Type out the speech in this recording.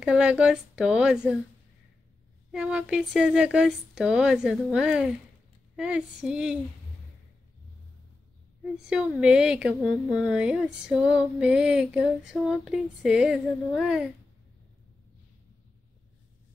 Ela é gostosa. É uma princesa gostosa, não é? É sim. Eu sou meiga, mamãe. Eu sou meiga. Eu sou uma princesa, não é?